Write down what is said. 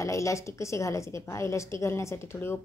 Elastic कसे घालायचे ते पहा. इलास्टिक घालण्यासाठी थोडी.